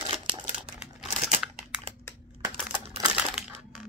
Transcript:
(no speech)